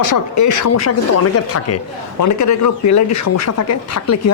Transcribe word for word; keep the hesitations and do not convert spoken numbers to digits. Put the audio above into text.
দর্শক, এই সমস্যা কিন্তু অনেকের থাকে, অনেকের এগুলো পিএলআইডি সমস্যা থাকে, থাকলে কি?